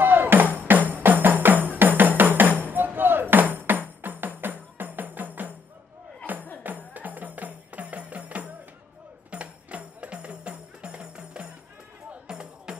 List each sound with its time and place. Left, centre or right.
0.0 s music: right
6.9 s music: right; by 12.7 s centre